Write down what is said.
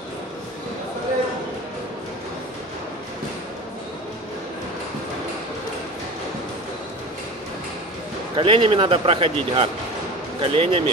Коленями надо проходить, Гар. Коленями.